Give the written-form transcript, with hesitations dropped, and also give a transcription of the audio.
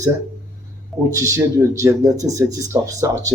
O kişiye diyor cennetin 8 kapısı açılır.